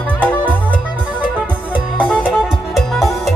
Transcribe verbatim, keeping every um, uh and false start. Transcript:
(no speech)